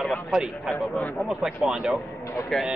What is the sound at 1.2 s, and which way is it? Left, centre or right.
Speech, centre.